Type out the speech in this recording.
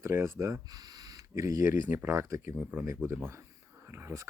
Стрес, да? І є різні практики, ми про них будемо розказувати.